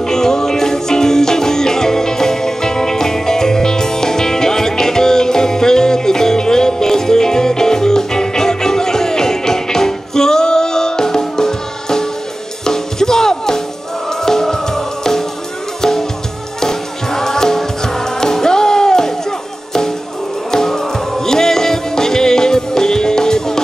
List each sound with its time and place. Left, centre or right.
0.0 s music: centre
20.6 s music: centre